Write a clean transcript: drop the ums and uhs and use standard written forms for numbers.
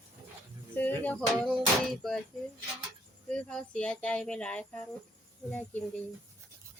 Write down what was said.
ซื้อเจ้าของดีกว่าซื้อเขา ซื้อเขาเสียใจไปหลายครั้ง ไม่ได้กินดี